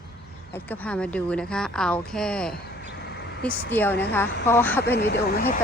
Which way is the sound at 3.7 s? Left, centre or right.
Centre.